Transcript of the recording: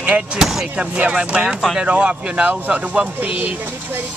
Edges they come here. I rounded it off, you know, so there won't be.